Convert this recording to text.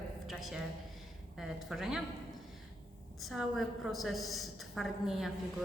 W czasie tworzenia. Cały proces twardnienia figury.